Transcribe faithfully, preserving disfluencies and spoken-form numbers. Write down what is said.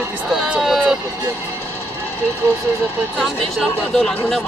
Distanță v-ați apropiat? Cred că o să zăpăcești. Cam deci la podul ăla, nu ne-am